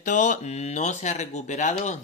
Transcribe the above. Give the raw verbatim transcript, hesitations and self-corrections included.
No se ha recuperado.